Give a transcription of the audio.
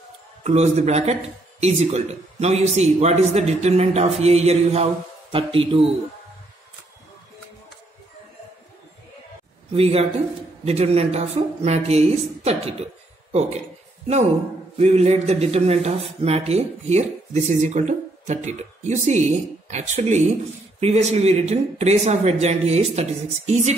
Close the bracket, is equal to. Now you see what is the determinant of A here? You have 32. We got determinant of mat A is 32. Okay. Now we will let the determinant of mat A here. This is equal to 32. You see, actually previously we written trace of adjoint A is 36. Is it